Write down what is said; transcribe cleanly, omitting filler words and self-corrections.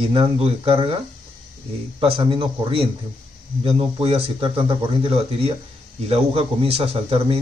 Llenando de carga, pasa menos corriente, ya no puede aceptar tanta corriente la batería y la aguja comienza a saltar.